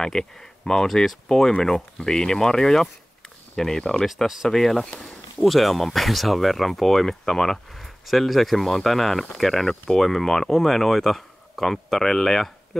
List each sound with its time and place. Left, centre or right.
0.0 s speech: centre